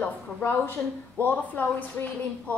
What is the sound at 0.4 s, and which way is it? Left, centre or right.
A woman's voice, left.